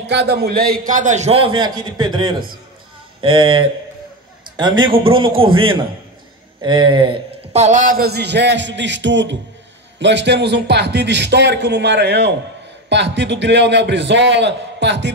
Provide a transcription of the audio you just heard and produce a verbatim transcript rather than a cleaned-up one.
Cada mulher e cada jovem aqui de Pedreiras. É, amigo Bruno Curvina, é, palavras e gestos de estudo. Nós temos um partido histórico no Maranhão, partido de Leonel Brizola, partido